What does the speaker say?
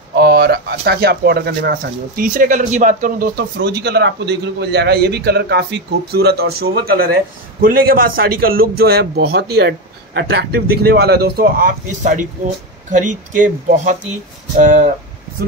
और ताकि आपको ऑर्डर करने में आसानी हो। तीसरे कलर की बात करूं दोस्तों, फ्रोजी कलर आपको देखने को मिल जाएगा। ये भी कलर काफी खूबसूरत और सोबर कलर है। खुलने के बाद साड़ी का लुक जो है बहुत ही अट्रैक्टिव दिखने वाला है दोस्तों। आप इस साड़ी को खरीद के बहुत ही